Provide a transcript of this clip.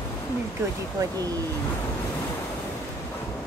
Miss Goody Potty.